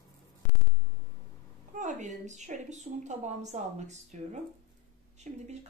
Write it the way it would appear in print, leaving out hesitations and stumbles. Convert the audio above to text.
Kurabiyelerimizi şöyle bir sunum tabağımıza almak istiyorum. Şimdi bir